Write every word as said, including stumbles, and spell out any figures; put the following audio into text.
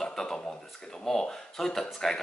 あったと思うんですけども、そういった使い方。